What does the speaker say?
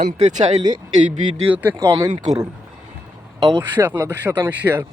জানতে চাইলে এই ভিডিওতে কমেন্ট করুন, অবশ্যই আপনাদের সাথে আমি শেয়ার।